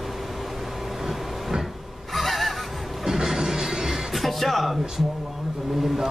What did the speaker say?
Shut up. A small loan of $1 million.